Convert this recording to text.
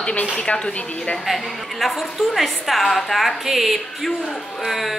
Dimenticato di dire. La fortuna è stata che più